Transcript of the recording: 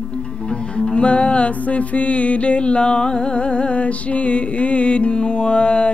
ما صفي للعاشقين.